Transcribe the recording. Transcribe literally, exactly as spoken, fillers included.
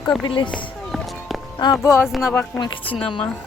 Sokabilir. Aa, boğazına bakmak için ama.